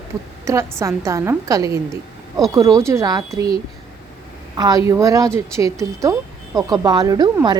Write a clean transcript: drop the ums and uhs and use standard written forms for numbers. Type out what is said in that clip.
పుత్ర సంతానం కలిగింది. ఒకరోజు రాత్రి ఆ యువరాజు చేతులతో ఒక బాలుడు.